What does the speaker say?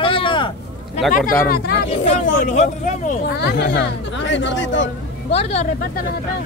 La cortaron. Aquí estamos, nosotros somos. Gordo, repártalos atrás.